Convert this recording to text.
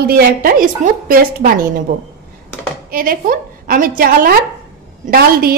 দিয়ে একটা smooth paste বানিয়ে নেব। এ দেখুন, আমি চাল আর ডাল দিয়ে।